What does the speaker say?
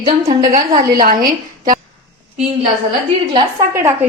एकदम थंडगार झालेला आहे. त्या 3 ग्लासाला 1.5 ग्लास साखर टाकायची.